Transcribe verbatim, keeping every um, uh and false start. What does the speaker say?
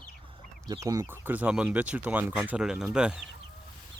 이제 봄 그래서 한번 며칠 동안 관찰을 했는데.